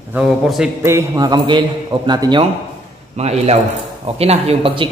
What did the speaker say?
So for safety mga kamukil, off natin yung mga ilaw. Okay na yung pag-check.